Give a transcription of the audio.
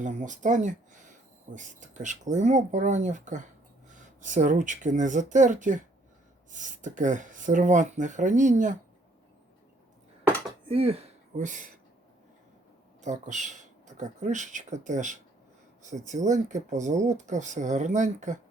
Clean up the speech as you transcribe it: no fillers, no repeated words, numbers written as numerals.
Стані. Ось таке ж клеймо Баранівка. Все, ручки не затерті. Таке сервантне храніння. І ось також така кришечка теж. Все ціленьке, позолотка, все гарненьке.